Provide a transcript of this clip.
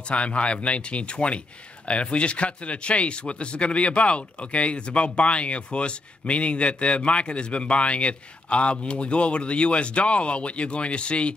All-time high of 1920. And if we just cut to the chase, what this is going to be about, okay, it's about buying, of course, meaning that the market has been buying it. When we go over to the U.S. dollar, what you're going to see